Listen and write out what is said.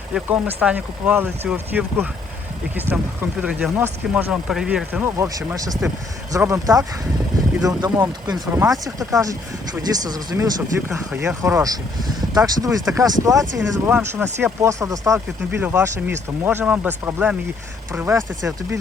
В якому ми стані купували цю автівку, якісь там комп'ютерні діагностики можемо вам перевірити. Ну, в общем, ми ще з тим зробимо так і дамо вам таку інформацію, хто кажуть, що ви дійсно зрозуміли, що автівка є хорошою. Так що, друзі, така ситуація, і не забуваємо, що у нас є послуга доставки автомобіля в ваше місто. Можемо вам без проблем її привезти, цей автомобіль.